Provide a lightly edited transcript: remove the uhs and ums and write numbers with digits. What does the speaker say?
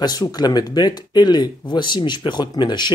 Pasuk Lamed Bet, Ele, voici Mishpechot Menaché.